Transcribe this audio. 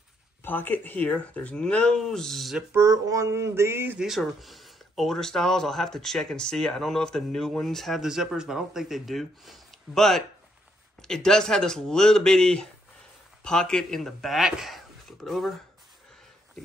Pocket here. There's no zipper on these. These are older styles. I'll have to check and see. I don't know if the new ones have the zippers, but I don't think they do. But it does have this little bitty pocket in the back. Flip it over. You